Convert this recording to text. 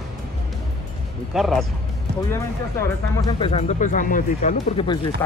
Un carrazo. Obviamente hasta ahora estamos empezando pues a modificarlo porque pues está